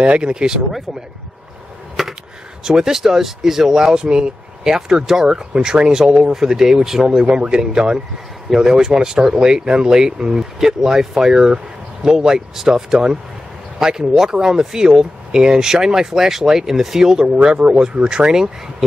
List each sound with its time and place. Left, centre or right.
0.0 s speech: right
2.0 s a sound: centre
2.6 s speech: centre
7.1 s speech: right